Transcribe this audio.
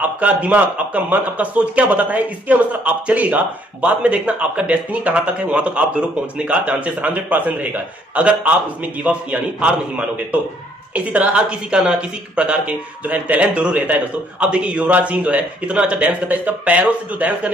आपका दिमाग, आपका मन, आपका सोच क्या बताता है, इसके अनुसार आप चलिएगा। बाद में देखना आपका डेस्टिनी कहां तक है, वहां तक आप जरूर पहुंचने का चांसेस 100% रहेगा, अगर आप उसमें गिव अप यानी हार नहीं मानोगे तो। इसी तरह हर किसी का ना किसी प्रकार के जो है टैलेंट जरूर रहता है दोस्तों। अब देखिए युवराज सिंह जो है इतना अच्छा डांस करता है, इसका पैरों से जो डांस करने।